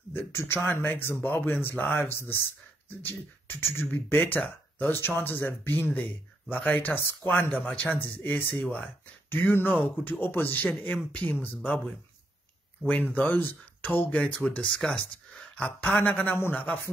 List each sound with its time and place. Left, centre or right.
0.1 s speech: left
8.5 s speech: centre